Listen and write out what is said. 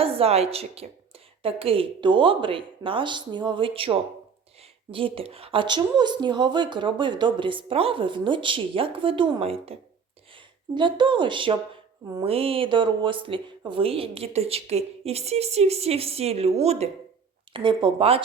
Зайчиків. Такий добрий наш сніговичок. Діти, а чому сніговик робив добрі справи вночі, як ви думаєте? Для того, щоб ми, дорослі, ви, діточки, і всі-всі-всі-всі люди не побачили.